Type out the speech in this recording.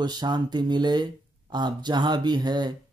शांति मिले। आप जहां भी है।